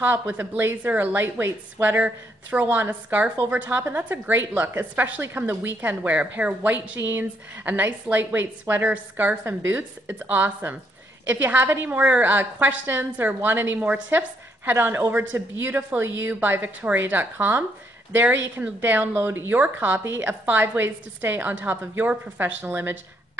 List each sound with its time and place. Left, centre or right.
0.0 s a woman's voice: right
20.0 s a woman's voice: right